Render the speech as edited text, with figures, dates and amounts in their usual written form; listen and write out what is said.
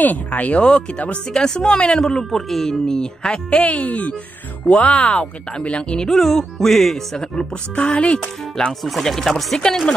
Ayo kita bersihkan semua mainan berlumpur ini. Hai hei. Wow, kita ambil yang ini dulu. Wih, sangat berlumpur sekali. Langsung saja kita bersihkan ini teman.